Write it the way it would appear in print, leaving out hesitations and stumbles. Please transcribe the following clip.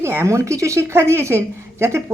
এমন কিছু শিক্ষা দিয়েছেন যাতে।